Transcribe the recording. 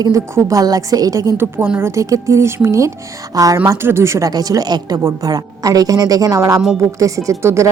কিন্তু খুব ভালো লাগছে। এটা কিন্তু 15 থেকে 30 মিনিট আর মাত্র 200 টাকায় ছিল একটা বোট ভাড়া। আর এখানে দেখেন আমার আম্মু বকতেছে যে তোদের।